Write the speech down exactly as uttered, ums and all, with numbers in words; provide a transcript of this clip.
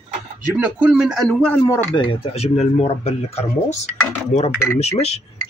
جبنا كل من أنواع المربيات، جبنا المربى الكرموس، مربى المشمش.